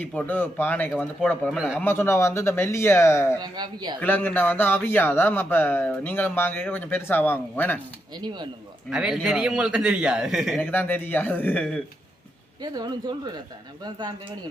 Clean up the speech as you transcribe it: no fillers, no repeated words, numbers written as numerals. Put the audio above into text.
போட்டு பானைக்கு வந்து போட போறோம். அம்மா சொன்னா வந்து இந்த மெல்லிய கிழங்குன்னா வந்து அவியாதான். அப்ப நீங்களும் வாங்க, கொஞ்சம் பெருசா வாங்குவோம். என்ன? இனி வேணுங்க. அவையில் தெரியும், உங்களுக்கு தான் தெரியாது. எனக்கு தான் தெரியாது. ஏதோ ஒன்றும் சொல்றேன் தானே, அப்புறம் தான்.